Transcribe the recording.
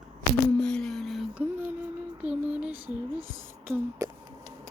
Gumalala, gumalala, gumalala.